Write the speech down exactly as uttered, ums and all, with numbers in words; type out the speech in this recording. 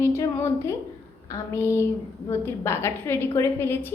মিনিটের মধ্যে আমি লতির বাগাটা রেডি করে ফেলেছি।